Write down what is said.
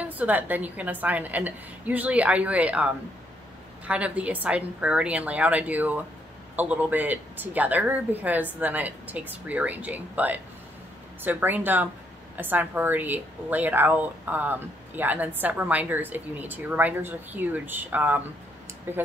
So that then you can assign, and usually I do it kind of the assign priority and layout I do a little bit together because then it takes rearranging. But so brain dump, assign priority, lay it out, yeah, and then set reminders if you need to. Reminders are huge because